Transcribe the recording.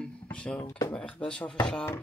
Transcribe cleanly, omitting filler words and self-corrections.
Zo, ik heb me echt best wel verslapen.